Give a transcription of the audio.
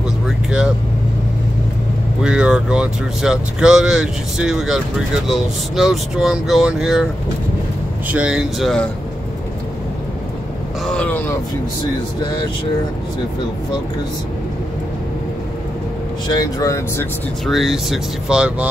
With recap. We are going through South Dakota. As you see, we got a pretty good little snowstorm going here. Shane's, I don't know if you can see his dash there. See if it'll focus. Shane's running 63, 65 miles.